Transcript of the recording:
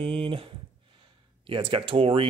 Yeah, it's got taurine.